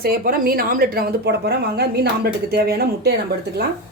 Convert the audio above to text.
செய்ய போகிறோம். மீன் ஆம்லெட் நான் வந்து போட போகிறேன். வாங்க, மீன் ஆம்லெட்டுக்கு தேவையான முட்டையை நம்ம எடுத்துக்கலாம்.